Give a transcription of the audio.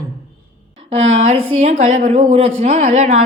அரிசியும் கடலைப்பருப்பும் ஊற வச்சுக்கணும். நல்லா.